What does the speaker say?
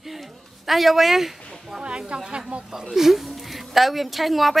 តែយកវិញ អូយអញចង់ឆេះមុខ ទៅវាមិនឆេះងាប់។